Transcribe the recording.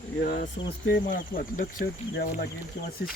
या संस्थेमार्फत लक्ष द्यावं लागेल किंवा.